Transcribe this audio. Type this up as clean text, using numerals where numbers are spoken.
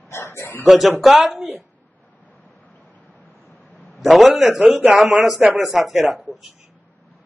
ગજબ કા આદમી. ધવલને થયું કે આ માણસને આપણે સાથે રાખવો છે.